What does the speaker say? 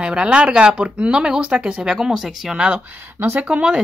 Hebra larga, porque no me gusta que se vea como seccionado. No sé cómo